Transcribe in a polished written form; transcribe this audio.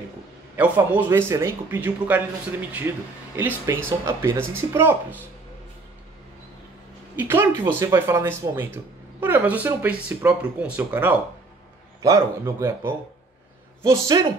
É o famoso esse elenco pediu pro Carille não ser demitido. Eles pensam apenas em si próprios. E claro que você vai falar nesse momento, mas você não pensa em si próprio com o seu canal? Claro, é meu ganha-pão. Você não